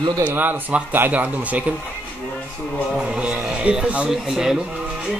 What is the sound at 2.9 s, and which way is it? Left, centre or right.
Speech, centre.